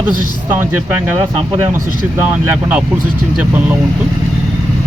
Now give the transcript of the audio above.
సృష్టిస్తామని చెప్పాం కదా, సంపద ఏమైనా సృష్టిద్దామని లేకుండా అప్పులు సృష్టించే పనిలో ఉంటూ.